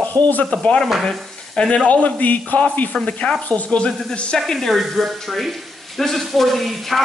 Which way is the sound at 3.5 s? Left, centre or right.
Left.